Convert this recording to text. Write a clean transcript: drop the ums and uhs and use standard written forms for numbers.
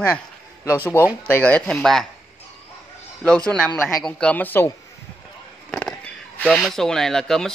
Ha. Lô số 4 TGX 23. Lô số 5 là hai con cơm Matsu. Cơm Matsu này là cơm.